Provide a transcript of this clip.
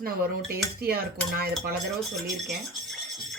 வரும், டேஸ்டியாக இருக்கும். நான் இதை பல தடவை சொல்லியிருக்கேன்.